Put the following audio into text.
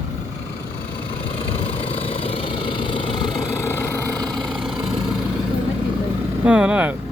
ไม่ติดเลย เออนั่นแหละ